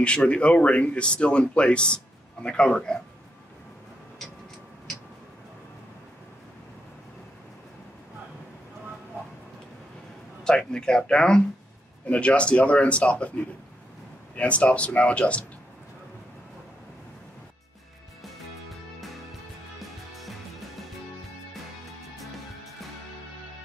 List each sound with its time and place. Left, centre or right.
0.0 s speech: centre
10.4 s speech: centre
14.3 s speech: centre
18.2 s music: centre